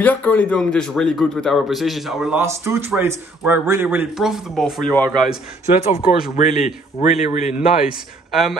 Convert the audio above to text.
We are currently doing this really good with our positions. Our last two trades were really, really profitable for you all guys. So that's of course really, really, really nice.